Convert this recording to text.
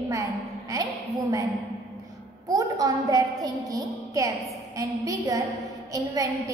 Men and women put on their thinking caps and began inventing.